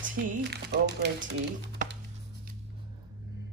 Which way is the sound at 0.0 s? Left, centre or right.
Right.